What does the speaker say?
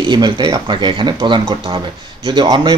ইমেলটাই আপনাকে এখানে প্রদান করতে হবে। যদি অন্য